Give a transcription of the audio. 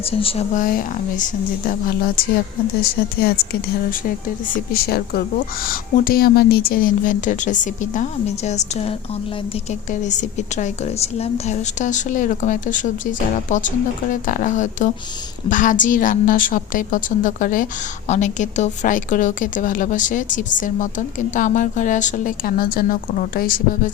আছেন সবাই? আমি সঞ্জিদা, ভালো আছি। আপনাদের সাথে আজকে ঢেঁড়সের একটা রেসিপি শেয়ার করব। মোটেই আমার নিজের ইনভেন্টেড রেসিপি না, আমি জাস্ট অনলাইন থেকে একটা রেসিপি ট্রাই করেছিলাম। ঢেঁড়সটা আসলে এরকম একটা সবজি, যারা পছন্দ করে তারা হয়তো ভাজি রান্না সবটাই পছন্দ করে, অনেকে তো ফ্রাই করেও খেতে ভালোবাসে চিপসের মতন, কিন্তু আমার ঘরে আসলে কেন যেন কোনোটাই সেভাবে